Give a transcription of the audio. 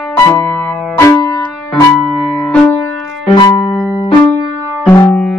(no speech)